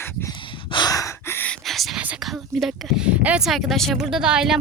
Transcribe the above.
Nefes nefese kaldım bir dakika. Evet arkadaşlar, burada da ailem.